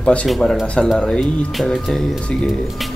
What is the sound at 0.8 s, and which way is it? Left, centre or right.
Speech, left.